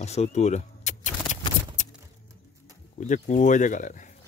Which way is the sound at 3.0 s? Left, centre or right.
Left.